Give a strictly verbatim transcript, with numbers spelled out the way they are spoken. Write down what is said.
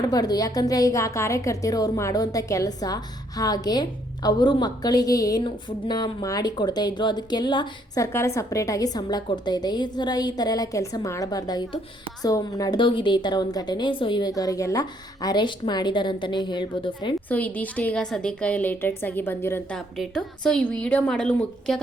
ಮಾಡಬಾರ್ದು. ಯಾಕಂದರೆ ಈಗ ಆ ಕಾರ್ಯಕರ್ತೆಯರು ಅವ್ರು ಮಾಡುವಂಥ ಕೆಲಸ ಹಾಗೆ ಅವರು ಮಕ್ಕಳಿಗೆ ಏನು ಫುಡ್ನ ಮಾಡಿ ಕೊಡ್ತಾಯಿದ್ರು, ಅದಕ್ಕೆಲ್ಲ ಸರ್ಕಾರ ಸಪ್ರೇಟಾಗಿ ಸಂಬಳ ಕೊಡ್ತಾಯಿದೆ. ಈ ಥರ ಈ ಥರ ಎಲ್ಲ ಕೆಲಸ ಮಾಡಬಾರ್ದಾಗಿತ್ತು. ಸೊ ನಡೆದೋಗಿದೆ ಈ ಥರ ಒಂದು ಘಟನೆ. ಸೊ ಇವಾಗ ಅವರಿಗೆಲ್ಲ ಅರೆಸ್ಟ್ ಮಾಡಿದಾರಂತಲೇ ಹೇಳ್ಬೋದು ಫ್ರೆಂಡ್. ಸೊ ಇದಿಷ್ಟೇ ಈಗ ಸದ್ಯಕ್ಕೆ ಲೇಟೆಸ್ಟ್ ಆಗಿ ಬಂದಿರೋಂಥ ಅಪ್ಡೇಟು. ಸೊ ಈ ವಿಡಿಯೋ ಮಾಡಲು ಮುಖ್ಯ.